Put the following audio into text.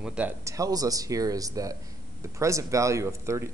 What that tells us here is that the present value of